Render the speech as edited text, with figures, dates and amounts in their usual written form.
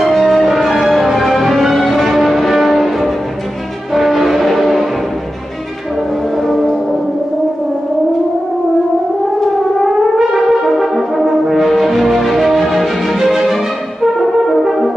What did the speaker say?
(no speech)